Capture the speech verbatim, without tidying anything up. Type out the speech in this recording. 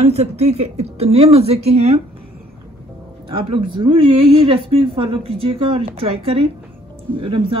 नहीं सकती कि इतने मज़े के हैं। आप लोग ज़रूर यही रेसिपी फॉलो कीजिएगा और ट्राई करें। रमज़ान।